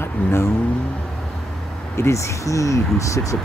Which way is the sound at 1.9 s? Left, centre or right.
Left.